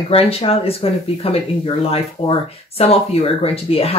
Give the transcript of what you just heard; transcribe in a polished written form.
A grandchild is going to be coming in your life, or some of you are going to be